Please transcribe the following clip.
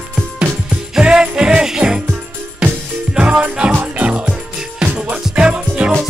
Hey, hey, hey. Lord, Lord, Lord. Whatever your